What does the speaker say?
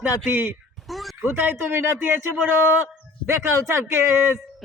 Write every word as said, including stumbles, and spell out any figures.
নাতি কোথায় তুমি? নাতি এসে পড়ো, দেখাও সার্কেস।